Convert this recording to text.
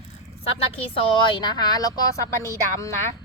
ซับนาคีซอยนะคะ แล้วก็ซับมณีดำนะ